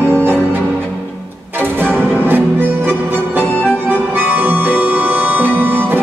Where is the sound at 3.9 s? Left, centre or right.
Right.